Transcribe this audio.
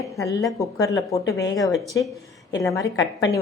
நல்லா குக்கரில் போட்டு வேக வச்சு இந்த மாதிரி கட் பண்ணி.